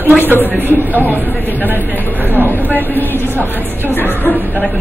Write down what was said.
の一つです。をさせていただいて、男役に実は初挑戦させていただく。